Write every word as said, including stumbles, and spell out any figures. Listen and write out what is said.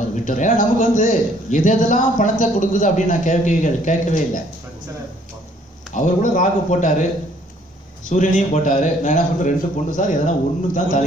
அவர் விட்டுறோம். ஏன்னா நமக்கு வந்து எது எதெல்லாம் பணத்தை கொடுக்குது அப்படின்னு நான் கேட்க கேட்கவே இல்லை. அவர் கூட ராகு போட்டாரு, சூரியனையும் போட்டாரு. நான் என்ன சொல்றேன், ரெண்டு பொண்ணு சார், எதனா ஒண்ணு தான் தலை.